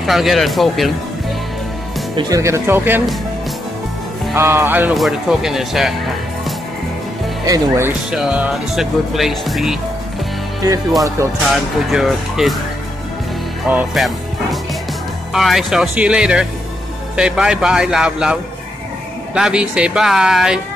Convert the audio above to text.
Trying to get her token. She's gonna get a token. I don't know where the token is at. Anyways, this is a good place to be if you want to kill time with your kid or family. Alright, so see you later. Say bye-bye, love, love. Lovey, say bye.